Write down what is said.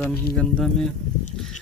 ही गंदम है।